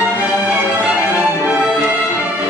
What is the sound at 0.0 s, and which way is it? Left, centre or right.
Music, right.